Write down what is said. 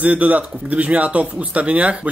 Z dodatków. Gdybyś miała to w ustawieniach, bo